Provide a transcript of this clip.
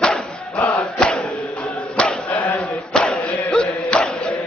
बाकर हुसैन के।